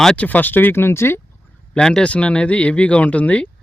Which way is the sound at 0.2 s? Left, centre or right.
Left.